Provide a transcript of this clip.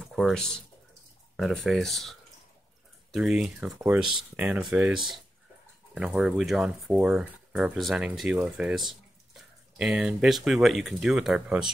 Of course, metaphase. 3, of course, anaphase, and a horribly drawn 4 representing telophase. And basically what you can do with our poster